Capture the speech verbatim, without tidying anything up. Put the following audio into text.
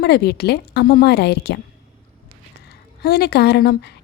നമ്മുടെ വീട്ടിലെ അമ്മമാരായിരിക്കാം. അതിന് കാരണം.